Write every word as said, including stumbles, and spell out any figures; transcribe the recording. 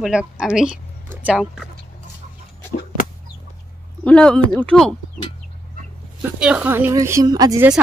ব'লক, আমি যাওঁ। ওলাও, উঠো। আনি ৰাখিম আজি যে।